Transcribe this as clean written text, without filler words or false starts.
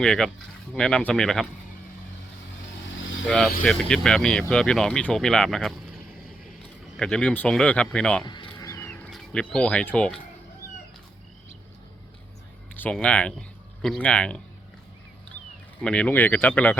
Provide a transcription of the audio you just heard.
เอกก็แนะนำสำนีแหละครับ เพื่อเศรษฐกิจแบบนี้เพื่อพี่น้องมีโชคมีลาภนะครับ ก็จะลืมส่งเด้อครับพี่น้อง ลิปโพให้โชค ส่งง่ายทุนง่าย วันนี้ลุงเอกก็จัดไปแล้วครับ